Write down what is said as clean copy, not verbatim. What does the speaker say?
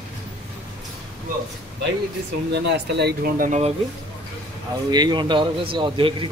ଭାଇ, ଏଠି ସୋମଜାନା ଆସିଥିଲା ଏଇଠୁ ଅଣ୍ଡା ନେବାକୁ, ଆଉ ଏଇ ଅଣ୍ଡା ସେ ଅଧିକ କରି।